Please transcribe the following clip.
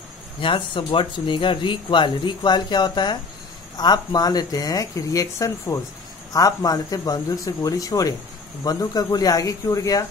यहाँ से सब वर्ड सुनिएगा। रिकॉइल, रिकॉइल क्या होता है? आप मान लेते हैं कि रिएक्शन फोर्स, आप मान लेते हैं बंदूक से गोली छोड़े तो बंदूक का गोली आगे की ओर गया।